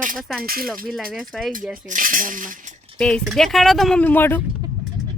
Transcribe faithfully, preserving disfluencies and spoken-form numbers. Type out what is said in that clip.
પચાસ કિલો બીલા વેસવા આવી ગયા છે ગામમાં. બે છે. દેખાડો તો મમ્મી મોઢું.